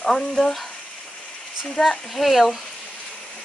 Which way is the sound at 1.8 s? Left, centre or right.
Centre.